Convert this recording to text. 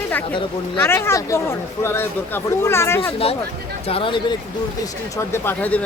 দেখেন, সাদার উপর নীল, 2.5 হাত বহর। ফুল 2.5 হাত বহর, কাপড়ের পরিমাণ বেশি ফুল 2.5 হাত নাই। বহর। যারা নেবেন একটু দ্রুত স্ক্রিনশট দিয়ে পাঠিয়ে দেবেন।